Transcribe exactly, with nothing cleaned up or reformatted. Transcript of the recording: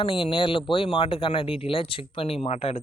நீங்கள் நேரில் போய் மாட்டுக்கான டீட்டெயிலை செக் பண்ணி மாட்டை எடுத்து.